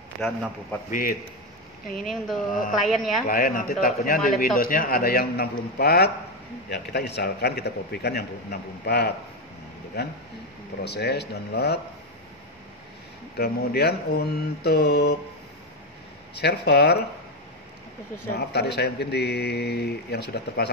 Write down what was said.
Dan 64 bit. Yang ini untuk klien ya. Klien nanti takutnya di Windows-nya ada yang 64, ya kita instalkan, kita kopikan yang 64. Nah, gitu kan. Proses download. Kemudian untuk server, maaf tadi saya mungkin di yang sudah terpasang.